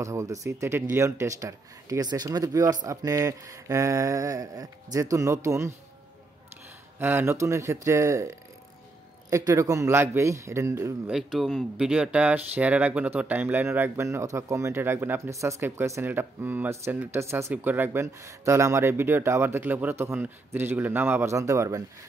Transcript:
কথা বলতেছি। তো এটা লিওন টেস্টার, ঠিক আছে। সম্মানিত ভিউয়ার্স, আপনি যেহেতু নতুনের ক্ষেত্রে একটু এরকম লাগবেই, এটা একটু ভিডিওটা শেয়ারে রাখবেন অথবা টাইম লাইনে রাখবেন অথবা কমেন্টে রাখবেন। আপনি সাবস্ক্রাইব করে চ্যানেলটা সাবস্ক্রাইব করে রাখবেন, তাহলে আমার এই ভিডিওটা আবার দেখলে পরে তখন জিনিসগুলোর নাম আবার জানতে পারবেন।